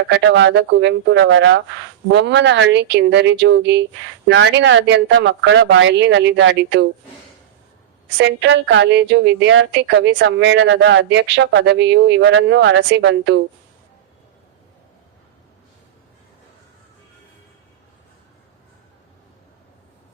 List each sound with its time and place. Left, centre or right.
0.1 s a woman's voice: right
8.2 s a woman's voice: right